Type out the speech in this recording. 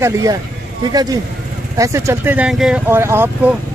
का लिया है, ठीक है जी। ऐसे चलते जाएंगे और आपको।